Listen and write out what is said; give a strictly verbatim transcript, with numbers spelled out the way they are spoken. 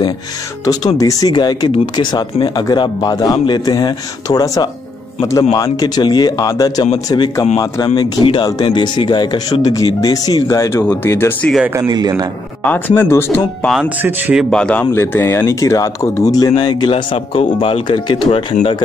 हैं। दोस्तों देसी गाय के दूध के साथ में अगर आप बादाम लेते हैं, थोड़ा सा मतलब मान के चलिए आधा चम्मच से भी कम मात्रा में घी डालते हैं, देसी गाय का शुद्ध घी, देसी गाय जो होती है, जर्सी गाय का नहीं लेना है। साथ में दोस्तों पाँच से छह बादाम लेते हैं, यानी कि रात को दूध लेना है एक गिलास आपको उबाल करके थोड़ा ठंडा कर।